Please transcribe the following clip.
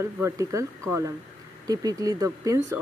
Vertical column. Typically, the pins